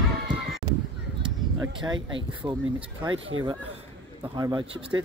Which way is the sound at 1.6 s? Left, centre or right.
Centre.